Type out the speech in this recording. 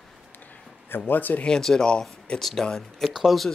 And once it hands it off, it's done. It closes.